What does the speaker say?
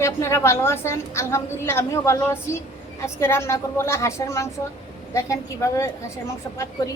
আপনারা ভালো আছেন? আলহামদুলিল্লাহ আমিও ভালো আছি। আজকে রান্না করবো হাঁসের মাংস। দেখেন কিভাবে হাঁসের মাংস পাক করি।